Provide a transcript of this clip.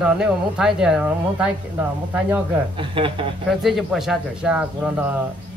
Neb ua Hmoob Thaib tiag, Hmoob Thaib, Hmoob Thaib nyob kawg. Xyoo 1977 kuv los nrog.